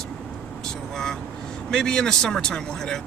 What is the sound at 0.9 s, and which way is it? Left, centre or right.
Speech, centre.